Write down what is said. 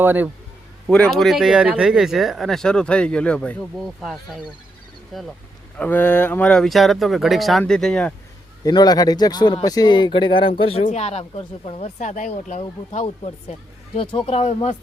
આવવાની પૂરેપૂરી તૈયારી થઈ ગઈ છે અને શરૂ થઈ ગયો. લ્યો ભાઈ. જો બહુ ફાસ્ટ આવ્યો. ચલો. હવે અમારો વિચાર હતો કે ઘડીક શાંતિથી અહીંયા હિંડોળા ખાટ હિચકશું ને પછી ઘડીક આરામ કરશું. પછી આરામ કરશું, પણ વરસાદ આવ્યો એટલે હવે ઊભું થવું જ પડશે. જો છોકરાઓએ મસ્ત.